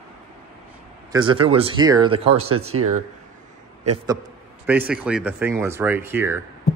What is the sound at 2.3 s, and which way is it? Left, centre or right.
Speech, right.